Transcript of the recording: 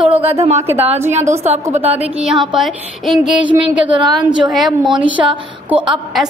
होगा धमाकेदार। जी हाँ दोस्तों, आपको बता दें कि यहाँ पर एंगेजमेंट के दौरान जो है मोनिशा को अब।